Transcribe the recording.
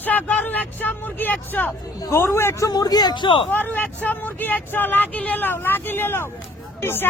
গরু 100, মুরগি 100। গরু 100, মুরগি 100। গরু 100, মুরগি 100। লাগিলে লও, লাগিলে লও।